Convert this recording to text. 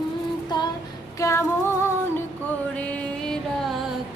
তা কেমন করে রাখি।